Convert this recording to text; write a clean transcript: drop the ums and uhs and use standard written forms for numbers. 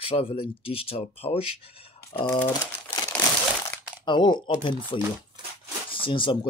Traveling digital pouch. I will open for you since I'm